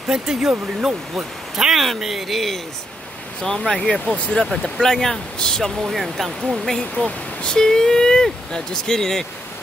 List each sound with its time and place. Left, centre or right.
0.1 s speech: centre